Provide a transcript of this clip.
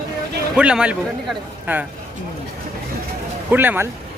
कुठला माल भाऊ? हां, कुठला आहे माल?